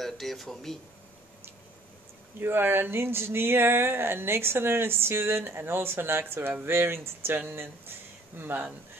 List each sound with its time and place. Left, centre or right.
0.0 s speech: centre
2.4 s speech: right